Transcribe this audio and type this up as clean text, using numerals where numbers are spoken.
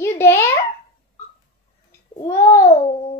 You there? Whoa.